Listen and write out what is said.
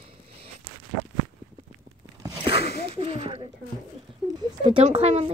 But don't climb on the